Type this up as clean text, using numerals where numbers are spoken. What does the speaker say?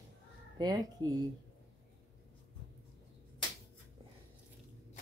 Tem aqui.